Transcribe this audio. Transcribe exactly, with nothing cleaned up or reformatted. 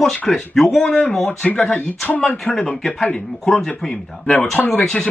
포시 클래식. 요거는 뭐 지금까지 한 이천만 켤레 넘게 팔린 뭐 그런 제품입니다. 네, 뭐 천구백칠십.